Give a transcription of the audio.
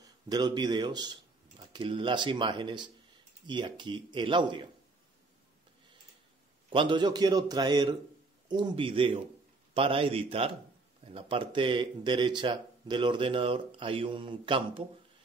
de los videos, aquí las imágenes y aquí el audio. Cuando yo quiero traer un video para editar, en la parte derecha del ordenador hay un campo.